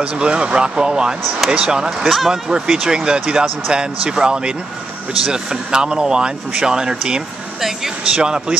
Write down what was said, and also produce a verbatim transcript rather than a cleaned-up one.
Rosenblum of Rockwall Wines. Hey, Shauna. This month we're featuring the two thousand ten Super Alamedin, which is a phenomenal wine from Shauna and her team. Thank you. Shauna, please.